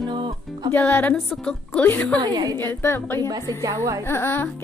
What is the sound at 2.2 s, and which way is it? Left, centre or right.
Speech, right.